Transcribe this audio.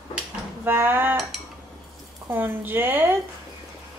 و کنجد.